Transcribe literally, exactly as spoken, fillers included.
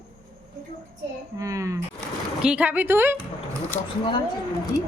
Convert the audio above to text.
ঢুকছে। হুম, কি খাবি তুই? চপ সিঙ্গারা আনছিস?